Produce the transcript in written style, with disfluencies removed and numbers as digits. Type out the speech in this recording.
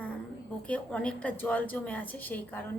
বুকে অনেকটা জল জমে আছে, সেই কারণে।